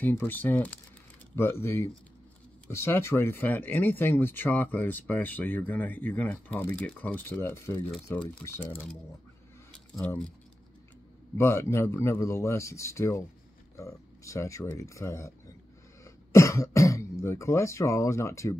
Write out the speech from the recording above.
15%, but the saturated fat, anything with chocolate especially, you're gonna probably get close to that figure of 30% or more. But nevertheless, it's still saturated fat. The cholesterol is not too